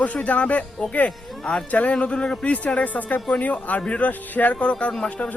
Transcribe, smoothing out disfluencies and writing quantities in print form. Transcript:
অবশ্যই জানাবে, ওকে? আর চ্যানেলে নতুন হলে প্লিজ চ্যানেলটাকে সাবস্ক্রাইব করে নিও আর ভিডিওটা শেয়ার করো, কারণ মাস্টার।